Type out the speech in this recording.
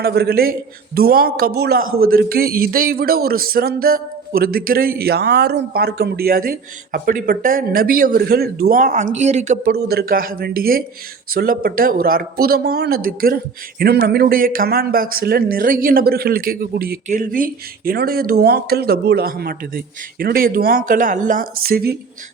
அவர்களே, துவா கபூலாகுவதற்கு இதைவிட ஒரு சிறந்த ஒரு திக்ரை யாரும் பார்க்க முடியாது. அப்படிப்பட்ட நபி அவர்கள் துவா அங்கீகரிக்கப்படுவதற்காக வேண்டியே சொல்லப்பட்ட ஒரு அற்புதமான திக்ர். இன்னும் நம்மினுடைய கமெண்ட் பாக்ஸில் நிறைய நபர்கள் கேட்கக்கூடிய கேள்வி, என்னுடைய துவாக்கள் கபூல் ஆக மாட்டுது, என்னுடைய துவாக்களை அல்லாஹ் செவி